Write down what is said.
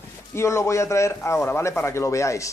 Y os lo voy a traer ahora, ¿vale? Para que lo veáis.